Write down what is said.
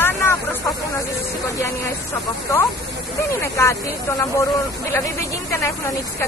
Να προσπαθούν να ζήσουν στις οικογένειές τους από αυτό. Δεν είναι κάτι το να μπορούν, δηλαδή δεν γίνεται να έχουν ανοίξει.